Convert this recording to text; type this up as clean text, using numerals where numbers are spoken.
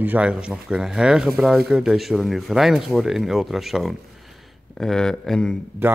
Die zuigers nog kunnen hergebruiken. Deze zullen nu gereinigd worden in ultrasoon. En daar.